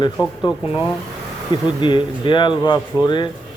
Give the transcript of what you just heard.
শক্ত কোনো কিছু দিয়ে দেয়াল বা ফ্লোরে।